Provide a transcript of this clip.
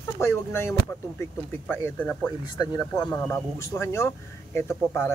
Abay, wag na yung magpatumpik-tumpik pa. Ito na po, ilista nyo na po ang mga magugustuhan nyo. Ito po para